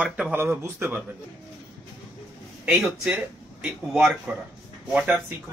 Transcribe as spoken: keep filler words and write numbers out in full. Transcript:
ওয়ার্কটা ভালোভাবে বুঝতে পারবেন। এই হচ্ছে ওয়ার্ক করা ওয়াটার।